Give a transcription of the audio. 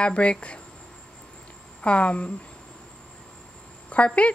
Fabric carpet.